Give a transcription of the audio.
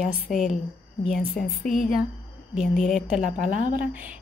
A ser bien sencilla, bien directa en la palabra.